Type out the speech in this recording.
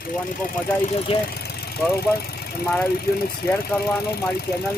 જોવાની બહુ મજા આવી જશે, બરોબર? અને મારા વિડીયોને શેર કરવાનો, મારી ચેનલ.